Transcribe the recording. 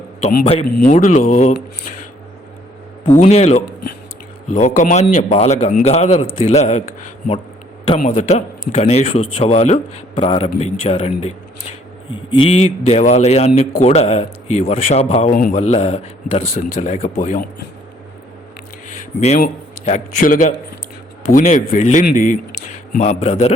93లో పూణేలో లోకమాన్య బాలగంగాధర్ తిలక్ మొట్టమొదట గణేశోత్సవాలు ప్రారంభించారండి. ఈ దేవాలయాన్ని కూడా ఈ వర్షాభావం వల్ల దర్శించలేకపోయాం. మేము యాక్చువల్గా పూణే వెళ్ళింది మా బ్రదర్.